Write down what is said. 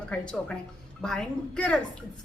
കഴിച്ചു നോക്കണേ. ഭയങ്കര.